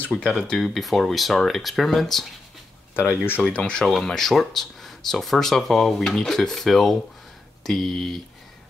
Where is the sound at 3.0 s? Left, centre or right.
Left.